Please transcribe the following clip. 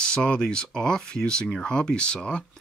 Saw these off using your hobby saw.